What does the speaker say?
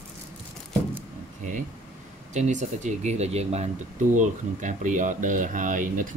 OK ចឹងនេះសុទ្ធតែជា gift ដែលយើងបានទទួលក្នុងការ pre order ហើយនៅ។